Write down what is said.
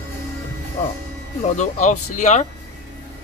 Ó, modo auxiliar.